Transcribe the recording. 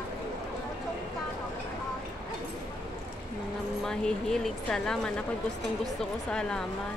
Mga mahihilig sa halaman. Ako gustong gusto ko sa halaman.